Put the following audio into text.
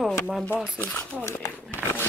Oh, my boss is calling.